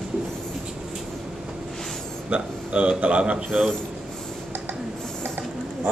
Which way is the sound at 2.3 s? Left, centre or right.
Right.